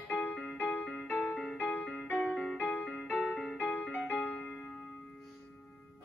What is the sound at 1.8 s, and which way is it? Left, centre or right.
Music, left.